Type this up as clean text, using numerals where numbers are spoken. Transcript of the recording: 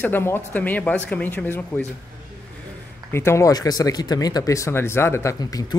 Da moto também é basicamente a mesma coisa. Então, lógico, essa daqui também tá personalizada, tá com pintura.